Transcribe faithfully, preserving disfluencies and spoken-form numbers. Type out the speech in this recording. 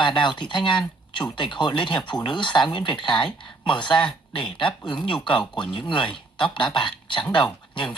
Bà Đào Thị Thanh An, Chủ tịch Hội Liên hiệp Phụ nữ xã Nguyễn Việt Khái, mở ra để đáp ứng nhu cầu của những người tóc đã bạc, trắng đầu nhưng.